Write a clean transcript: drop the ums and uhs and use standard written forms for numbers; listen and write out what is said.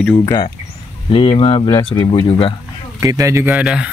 Juga 15.000 juga. Kita juga ada.